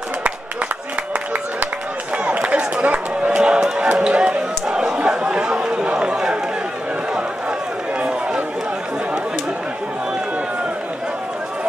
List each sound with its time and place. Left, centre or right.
2.3 s run: right
4.0 s a sound: right
4.9 s chatter: right